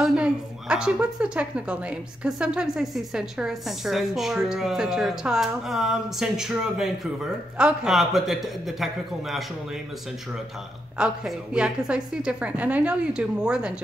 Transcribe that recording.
Oh, nice. Actually, what's the technical names? Because sometimes I see Centura, Centura Floor, Centura Tile. Centura Vancouver. Okay. But the technical national name is Centura Tile. Okay. So yeah, because I see different, and I know you do more than